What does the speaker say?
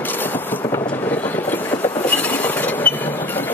(no speech)